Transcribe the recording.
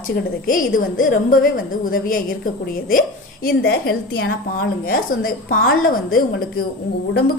வச்சுக்கிறதுக்கு இது வந்து ரொம்பவே வந்து உதவியாக இருக்கக்கூடியது இந்த ஹெல்த்தியான பாலுங்க. ஸோ இந்த பாலில் வந்து உங்களுக்கு உங்கள் உடம்புக்கு